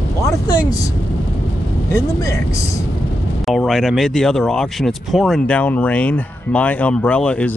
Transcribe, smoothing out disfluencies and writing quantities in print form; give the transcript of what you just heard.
A lot of things in the mix. All right, I made the other auction. It's pouring down rain. My umbrella is